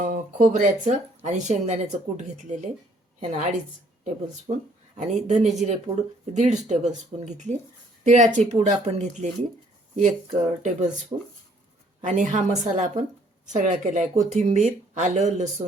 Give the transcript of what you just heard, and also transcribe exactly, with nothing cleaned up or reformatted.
खोबऱ्याचं आणि शेंगदाण्याचं कूट घेतलेले ह्यांना अडीच टेबलस्पून आणि धनेजिरे पूड दीड टेबलस्पून घेतली. तिळाची पूड आपण घेतलेली एक टेबलस्पून. आणि हा मसाला आपण सगळा केला आहे, कोथिंबीर, आलं, लसूण.